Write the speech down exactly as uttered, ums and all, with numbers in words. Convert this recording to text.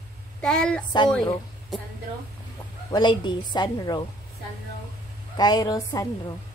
Tel Sanro. Sandro. Walay D, Sanro. Sanro. Cairo Sanro.